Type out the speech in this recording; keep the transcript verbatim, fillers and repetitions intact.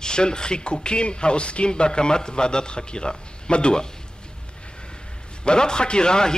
של חיקוקים העוסקים בהקמת ועדת חקירה. מדוע? ועדת חקירה היא